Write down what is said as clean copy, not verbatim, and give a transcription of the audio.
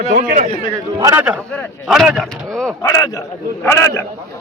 8000, 8000, 8000, 8000।